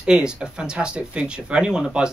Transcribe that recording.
Is a fantastic feature for anyone that buys.